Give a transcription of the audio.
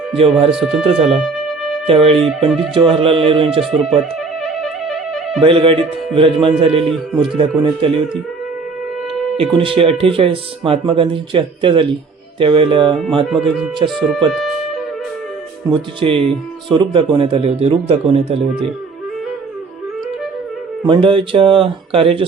जेव्हा भारत स्वतंत्र झाला, त्यावेळी पंडित जवाहरलाल नेहरू यांच्या स्वरूपात बैलगाडीत विराजमान झालेली मूर्ती दाखवण्यात आली होती. 1948 महात्मा गांधींची हत्या झाली, त्यावेळेला महात्मा गांधींच्या स्वरूपात मूर्तीचे स्वरूप दाखवण्यात आले होते, रूप दाखवण्यात आले होते. मंडळाच्या कार्याचे.